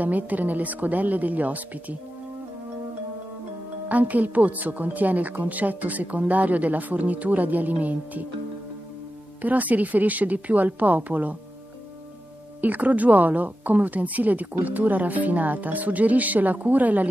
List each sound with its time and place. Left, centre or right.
0.0 s a woman's voice: right
3.9 s a woman's voice: right
9.4 s a woman's voice: right
12.6 s a woman's voice: right